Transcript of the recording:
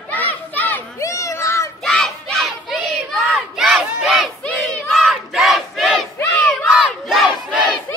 Justice! We want justice! We want justice! We want justice! We want justice!